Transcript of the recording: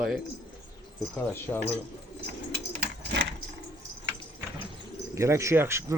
Dayı. Dur kardeş alırım. Gerek şu yakışıklı.